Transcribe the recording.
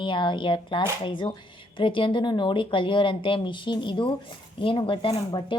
Class wise ಪ್ರತಿಯೊಂದನ್ನು ನೋಡಿ ಕಲಿಯೋರಂತೆ. Machine ಇದು ಏನು ಗೊತ್ತಾ, ನಮ್ಮ ಬಟ್ಟೆ.